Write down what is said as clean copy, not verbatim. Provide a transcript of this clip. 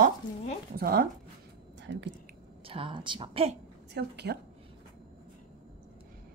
네. 우선 자, 여기 자, 집 앞에 세워볼게요.